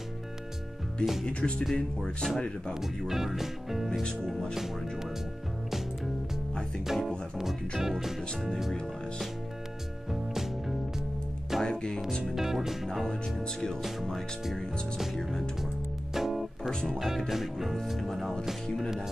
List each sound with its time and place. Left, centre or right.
1.2 s speech: left
1.6 s speech: centre
2.7 s speech: centre
6.9 s speech: centre
10.3 s music: centre
11.6 s music: centre
12.4 s speech: centre
13.4 s speech: centre
14.4 s speech: centre
15.6 s music: centre
16.8 s speech: centre